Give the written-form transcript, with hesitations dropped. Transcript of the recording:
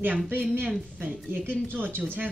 2杯面粉也跟做韭菜。